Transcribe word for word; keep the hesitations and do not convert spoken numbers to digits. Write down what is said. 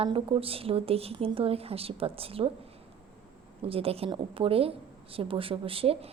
কাণ্ড করছিল দেখে কিন্তু অনেক হাসি পাচ্ছিল। ওই যে দেখেন উপরে সে বসে বসে।